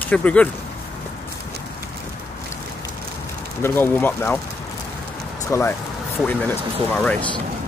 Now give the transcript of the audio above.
Should be good. I'm gonna go warm up now. It's got like 40 minutes before my race.